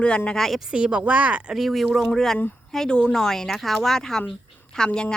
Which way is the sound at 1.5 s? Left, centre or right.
Centre.